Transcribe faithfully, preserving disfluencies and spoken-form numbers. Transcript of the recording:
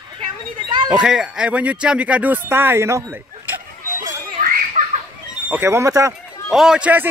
Okay, I'm gonna need a dollar. Okay, and when you jump, you gotta do style, you know, like. Okay, one more time. Oh, Chelsea.